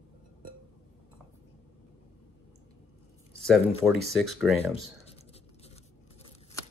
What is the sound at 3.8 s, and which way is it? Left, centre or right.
Speech, centre.